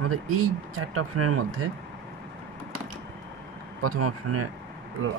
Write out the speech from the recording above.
আমাদের এই চারটা অপশনের মধ্যে প্রথম অপশনে।